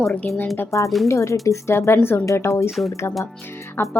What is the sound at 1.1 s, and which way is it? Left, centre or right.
Speech, left.